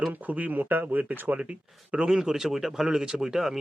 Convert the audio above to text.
খুবই মোটা বইয়ের পেজ কোয়ালিটি, রঙিন করেছে বইটা, ভালো লেগেছে বইটা। আমি।